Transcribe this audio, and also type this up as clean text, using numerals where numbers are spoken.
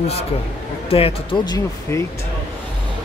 Fusca, o teto todinho feito.